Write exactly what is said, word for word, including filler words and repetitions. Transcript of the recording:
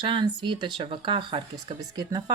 Шан, Світоча, В К, Харківська бісквітна.